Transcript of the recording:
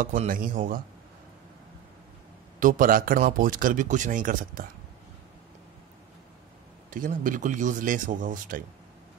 नहीं होगा तो परागकण वहाँ पहुंचकर भी कुछ नहीं कर सकता, ठीक है ना, बिल्कुल यूजलेस होगा उस टाइम।